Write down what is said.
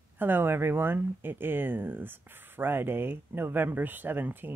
Hello everyone, it is Friday, November 17th.